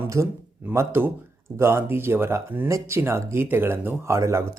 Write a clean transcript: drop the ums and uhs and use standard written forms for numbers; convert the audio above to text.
ಧುನ್ ಮತ್ತು ಗಾಂಧೀಜಿಯವರ ನೆಚ್ಚಿನ ಗೀತೆಗಳನ್ನು ಹಾಡಲಾಗುತ್ತದೆ.